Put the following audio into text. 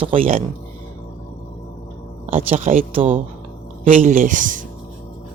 Ko yan. At saka ito, Payless.